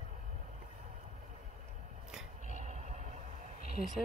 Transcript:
Is.